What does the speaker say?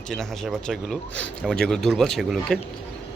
চীনা হাঁসের বাচ্চাগুলো এবং যেগুলো দুর্বল সেগুলোকে।